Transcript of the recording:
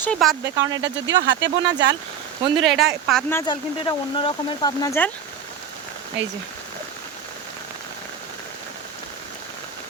বাঁধবে, কারণ এটা যদিও হাতে বোনা জাল বন্ধুরা, এটা পাতনা জাল, কিন্তু এটা অন্য রকমের পাতনা জাল। এই যে।